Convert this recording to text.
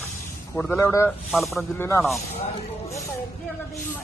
കൂടുതലെവിടെ? Malappuram ജില്ലയിലാണോ? പരിചയമുള്ളത്.